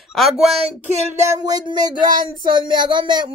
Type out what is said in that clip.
I go and kill them with me grandson. Me I go make.